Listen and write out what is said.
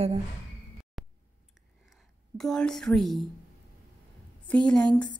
Goal 3. Feelings.